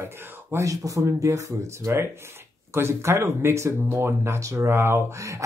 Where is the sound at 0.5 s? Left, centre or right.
Right.